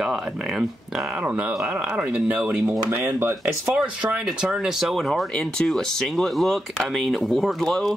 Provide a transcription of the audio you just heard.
God, man. I don't know. I don't even know anymore, man. But as far as trying to turn this Owen Hart into a singlet look, I mean, Wardlow.